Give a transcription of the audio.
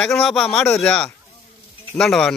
டக்குனு வாப்பா, மாடு வருதா? இந்தாண்ட வா.